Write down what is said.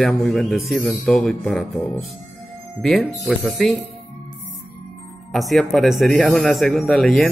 Sea muy bendecido en todo y para todos. Bien, pues así aparecería una segunda leyenda.